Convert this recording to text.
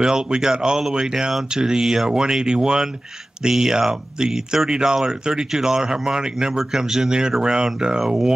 Well, we got all the way down to the 181. The $30, $32 harmonic number comes in there at around